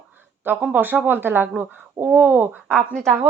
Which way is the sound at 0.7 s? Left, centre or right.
Right.